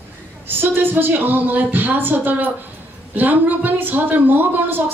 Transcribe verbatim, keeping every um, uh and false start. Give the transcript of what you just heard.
सो त्यसपछि अँ मलाई थाहा छ, तर राम्रो पनि छ, तर म गर्न सक्छु।